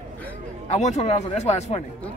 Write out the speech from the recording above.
I won $20. That's why it's funny.